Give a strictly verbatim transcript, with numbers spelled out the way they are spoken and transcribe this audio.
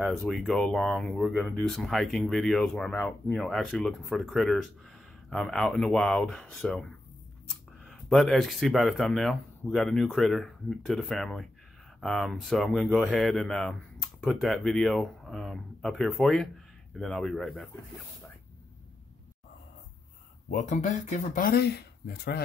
As we go along, we're gonna do some hiking videos where I'm out, you know, actually looking for the critters um, out in the wild. So, but as you can see by the thumbnail, we got a new critter to the family. Um, so I'm gonna go ahead and um, put that video um, up here for you, and then I'll be right back with you. Bye. Welcome back, everybody. That's right.